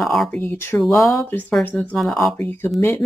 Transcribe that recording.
Offer you true love. This person is going to offer you commitment.